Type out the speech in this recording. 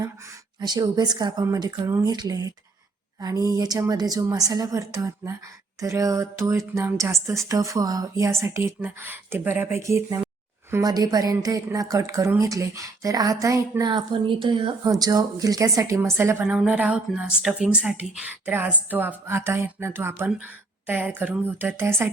असे उभेच कापामध्ये करून घेतले आहेत. आणि याच्यामध्ये जो मसाला भरतो आहोत ना, तर तो आहेत ना जास्त स्टफ व्हावा यासाठी आहेत ना ते बऱ्यापैकी आहेत ना मध्येपर्यंत आहेत ना कट करून घेतले. तर आता आहेत ना आपण इथं जो गिलक्यासाठी मसाला बनवणार आहोत ना स्टफिंगसाठी, तर आज तो आता आहेत ना तो आपण तयार करून घेऊ. तर त्यासाठी.